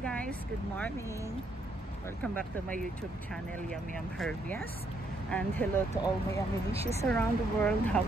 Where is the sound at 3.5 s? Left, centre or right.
Centre.